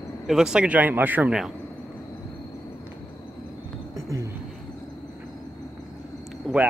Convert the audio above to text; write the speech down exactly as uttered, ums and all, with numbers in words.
It looks like a giant mushroom now. Wow.